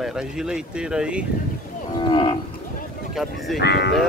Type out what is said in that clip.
Galera, as de leiteira aí. Aqui a bezerrinha dela.